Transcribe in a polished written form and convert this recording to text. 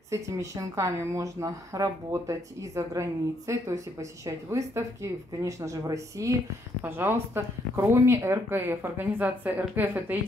С этими щенками можно работать и за границей, то есть и посещать выставки, конечно же, в России, пожалуйста, кроме РКФ. Организация РКФ — это